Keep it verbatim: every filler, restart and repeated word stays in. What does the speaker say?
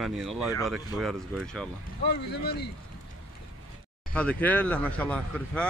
الله يبارك له ويرزقه ان شاء الله. ثمانين. هذا كله ما شاء الله خرفان.